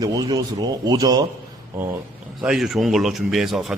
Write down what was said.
오젓으로 오젓 사이즈 좋은 걸로 준비해서.